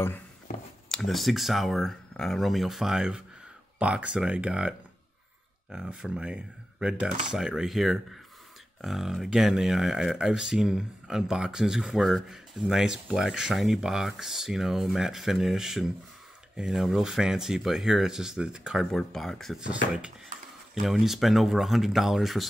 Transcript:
The Sig Sauer Romeo 5 box that I got for my red dot sight right here. Again, you know, I've seen unboxings where a nice black shiny box, you know, matte finish and, you know, real fancy, but here it's just the cardboard box. It's just like, you know, when you spend over $100 for